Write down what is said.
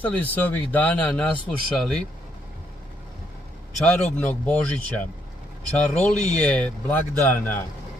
Li se ovih dana naslušali čarobnog Božića, čarolije blagdana?